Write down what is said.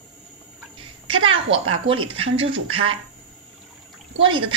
开大火把锅里的汤汁煮开。锅里的